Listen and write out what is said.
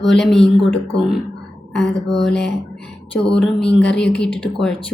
അതുപോലെ മീൻ കൊടുക്കും. അതുപോലെ ചോറും മീൻ കറിയൊക്കെ ഇട്ടിട്ട് കുഴച്ച്.